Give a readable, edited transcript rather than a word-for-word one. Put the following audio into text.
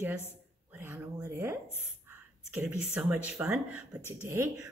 Guess what animal it is? It's gonna be so much fun. But today